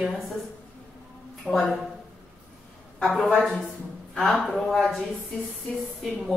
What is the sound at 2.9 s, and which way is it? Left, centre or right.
Speech, centre.